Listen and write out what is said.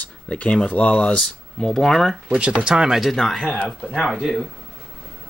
That came with Lala's mobile armor, which at the time I did not have, but now I do.